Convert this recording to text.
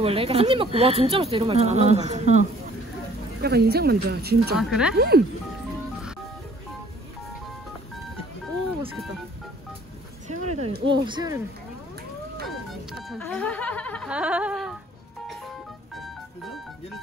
원래 이렇게 한 입 먹고 와 진짜 맛있다 이런 말 잘 안 하는 거야. 약간 인생 만두야 진짜. 아 그래? 응. 오 맛있겠다. 생활의 달인. 오 생활의 달인.